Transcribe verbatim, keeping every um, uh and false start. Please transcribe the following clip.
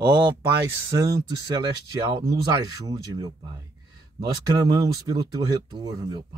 Ó Pai Santo e Celestial, nos ajude, meu Pai. Nós clamamos pelo teu retorno, meu Pai.